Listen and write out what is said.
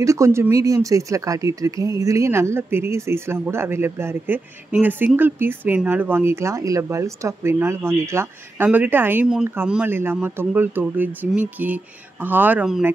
இது கொஞ்சம் மீடியம் சைஸில் காட்டிகிட்டு இருக்கேன். இதுலேயே நல்ல பெரிய சைஸ்லாம் கூட அவைலபிளாக இருக்குது. நீங்கள் சிங்கிள் பீஸ் வேணாலும் வாங்கிக்கலாம், இல்லை பல்க் ஸ்டாக் வேணாலும் வாங்கிக்கலாம். நம்மக்கிட்ட ஐமோன் கம்மல் இல்லாமல் தொங்கல் தோடு, ஜிமிக்கி, ஹாரம்,